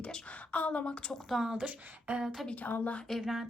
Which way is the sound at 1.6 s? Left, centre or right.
Right.